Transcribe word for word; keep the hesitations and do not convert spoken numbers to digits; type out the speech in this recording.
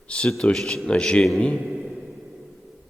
Sytość na ziemi.